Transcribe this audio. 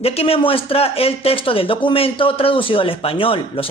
Y aquí me muestra el texto del documento traducido al español, los